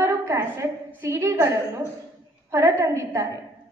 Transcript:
Cassette, ಸಿಡಿಗಳನ್ನು ಹೊರತಂದಿದ್ದಾರೆ.